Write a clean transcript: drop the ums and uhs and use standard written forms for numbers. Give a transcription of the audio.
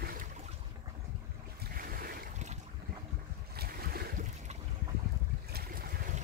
(no speech)